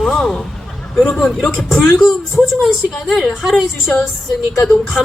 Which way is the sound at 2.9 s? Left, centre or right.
Centre.